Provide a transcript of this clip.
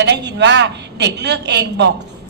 ได้ยินว่าเด็กเลือกเองบอก